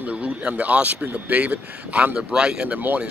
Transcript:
The root and the offspring of David. I'm the bright and the morning